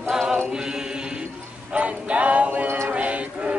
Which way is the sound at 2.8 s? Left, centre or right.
Right.